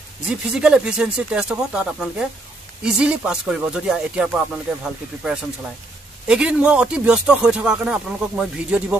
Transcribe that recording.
যি physical efficiency test হ'ব, তাত আপোনালোকে ইজিলি পাছ কৰিব, যদি এতিয়াৰ পৰা আপোনালোকে ভালকৈ প্ৰিপেৰেশ্যন চলায়। এইকেইদিন মই অতি ব্যস্ত হৈ থকাৰ কাৰণে আপোনালোকক মই ভিডিঅ' দিব।